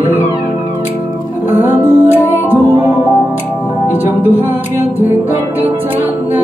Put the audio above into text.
아무래도 이 정도 하면 된 것 같아.